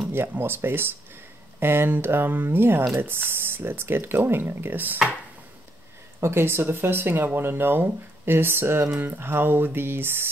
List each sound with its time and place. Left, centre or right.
0.1 s speech: right
6.2 s speech: right